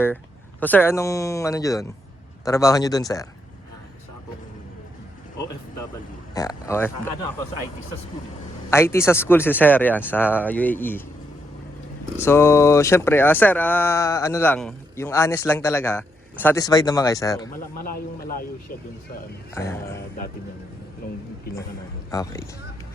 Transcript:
So sir, anong ano nyo doon? Trabaho nyo doon, sir? Isa akong OFW. Yeah, OF. Ano ako sa IT sa school. IT sa school si sir yan, sa UAE. So, syempre, sir, ano lang, yung honest lang talaga. Satisfied naman kayo, sir? So, malayong malayo siya dun sa ano, sa dati niya nung kinuha namin. Okay.